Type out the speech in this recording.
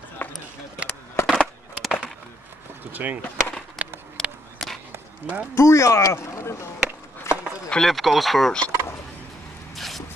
Ching. Booyah! Philip goes first.